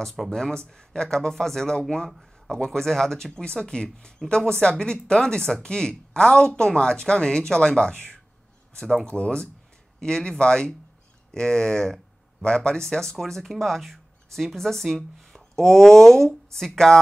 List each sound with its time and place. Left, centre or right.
0.3 s speech: centre
2.0 s speech: centre
2.5 s speech: centre
9.0 s speech: left
9.9 s speech: centre